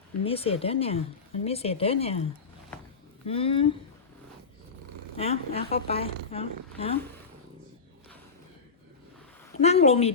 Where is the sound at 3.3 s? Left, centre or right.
Centre.